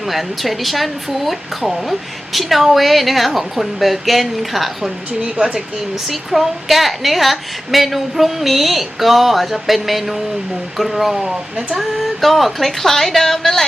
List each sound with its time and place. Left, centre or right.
0.1 s speech: centre
5.2 s speech: right
6.1 s a woman's voice: centre